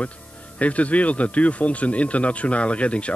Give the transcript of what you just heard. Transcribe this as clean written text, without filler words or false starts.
Heeft het Wereld Natuurfonds een internationale reddingsactie.